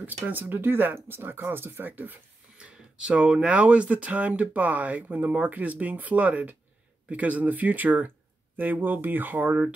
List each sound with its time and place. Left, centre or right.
0.0 s speech: right
2.5 s speech: centre; by 9.6 s right